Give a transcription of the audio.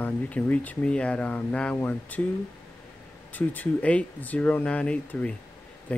You can reach me at 912-228-0983.